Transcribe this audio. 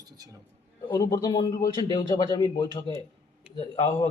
ছিলাম। অনুব্রত মণ্ডল বলছেন ডেউচা পাঁচামির বৈঠকে আহ্বায়ক।